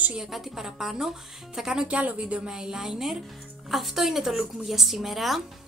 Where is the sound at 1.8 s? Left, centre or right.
Right.